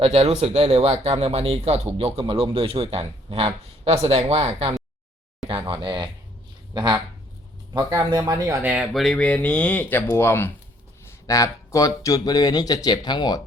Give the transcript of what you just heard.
เราจะรู้สึกได้เลยว่ากล้ามเนื้อมัดนี้ก็ถูกยกขึ้นมาร่วมด้วยช่วยกันนะครับ ก็แสดงว่ากล้าม การอ่อนแอ นะครับ พอกล้ามเนื้อมัดนี้อ่อนแอบริเวณนี้จะบวม นะครับกดจุดบริเวณนี้จะเจ็บทั้งหมด